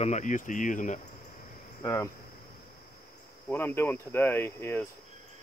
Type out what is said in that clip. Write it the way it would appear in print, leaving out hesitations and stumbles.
I'm not used to using it. What I'm doing today is